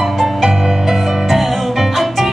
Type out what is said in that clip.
No, I